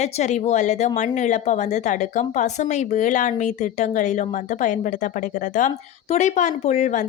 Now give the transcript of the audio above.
நிலச்சரிவு அல்லது மண் இழப்பை வந்து தடுக்கும் பசுமை வேளாண்மை திட்டங்களிலும் வந்து பயன்படுத்தப்படுகிறது. துடைப்பான் புல் வந்து.